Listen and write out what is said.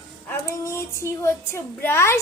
আমি নিয়েছি হচ্ছে ব্রাশ।